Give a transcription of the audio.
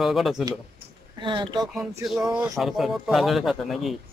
কটা ছিল? হ্যাঁ, তখন ছিল সম্ভবত 6:30 7টা নাকি?